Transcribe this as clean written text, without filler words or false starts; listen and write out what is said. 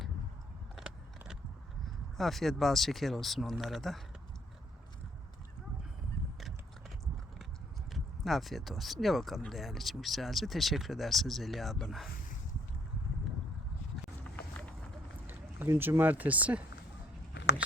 Afiyet bal şeker olsun onlara da. Afiyet olsun. Ye bakalım değerlicim güzelce. Teşekkür edersiniz Zeliha ablana. Bugün cumartesi.